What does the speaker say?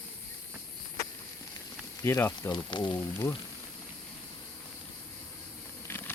Bir haftalık oğul bu.